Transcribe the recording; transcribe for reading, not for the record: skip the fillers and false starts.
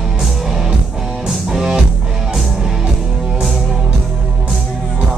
(no speech)